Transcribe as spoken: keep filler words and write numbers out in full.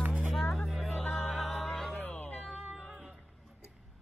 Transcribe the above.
수고하셨습니다.